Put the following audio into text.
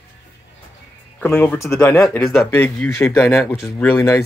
Coming over to the dinette, it is that big U-shaped dinette, which is really nice.